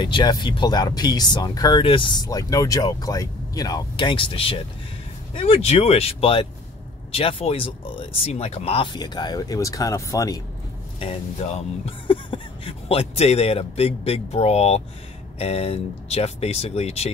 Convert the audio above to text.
Jeff, he pulled out a piece on Curtis, like no joke, like, you know, gangsta shit. They were Jewish, but Jeff always seemed like a mafia guy. It was kind of funny. And one day they had a big, big brawl, and Jeff basically chased